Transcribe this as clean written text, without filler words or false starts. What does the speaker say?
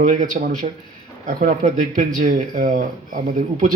হয়ে গেছে মানুষের। এখন আপনারা দেখবেন যে আমাদের উপজেলা।